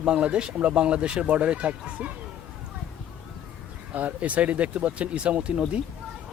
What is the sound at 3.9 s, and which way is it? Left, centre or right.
Speech, right.